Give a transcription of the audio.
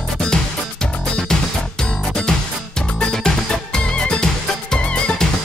(no speech)